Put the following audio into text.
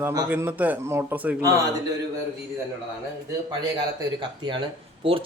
നമുക്ക് ഇന്നത്തെ motor cycle അതിന്റെ ഒരു വേറെ രീതി തന്നെ ഉള്ളതാണ്. ഇത് പഴയ കാലത്തെ ഒരു കത്തിയാണ്.